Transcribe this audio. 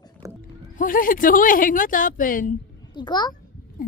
What are you doing? What happened? 이거?